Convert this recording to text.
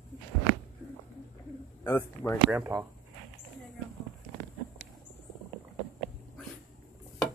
That's my grandpa. Yeah, Grandpa.